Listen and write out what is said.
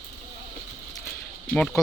মোট।